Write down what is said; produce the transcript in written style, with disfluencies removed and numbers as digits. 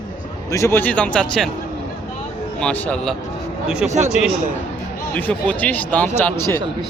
225 দাম চাচ্ছেন, মাশাআল্লাহ। 225, 225 দাম চাচ্ছে।